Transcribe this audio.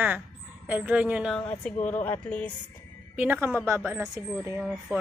I-draw nyo ng at siguro at least pinakamababa na siguro yung 4.